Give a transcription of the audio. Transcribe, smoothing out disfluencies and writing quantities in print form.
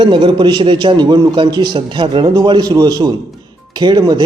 नगरपरिषदेच्या निवडणुकांची सध्या रणधुमाळी सुरू असून खेडमध्ये.